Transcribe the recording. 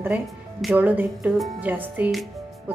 ಅಂದರೆ ಜೋಳದ ಹಿಟ್ಟು ಜಾಸ್ತಿ.